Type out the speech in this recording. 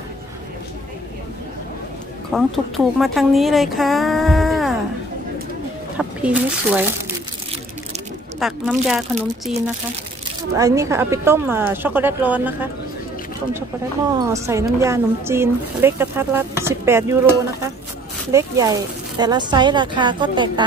ของถูกๆมาทางนี้เลยค่ะ ทัพพีไม่สวย ตักน้ำยาขนมจีนนะคะ อันนี้ค่ะเอาไปต้มช็อกโกแลตร้อนนะคะ ต้มช็อกโกแลตหม้อใส่น้ำยาขนมจีน เล็กกระทัดรัด 18 ยูโรนะคะ เล็กใหญ่แต่ละไซส์ราคาก็แตกต่าง